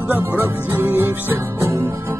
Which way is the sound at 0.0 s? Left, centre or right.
Right.